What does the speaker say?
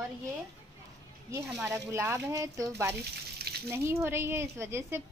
और ये हमारा गुलाब है, तो बारिश नहीं हो रही है इस वजह से।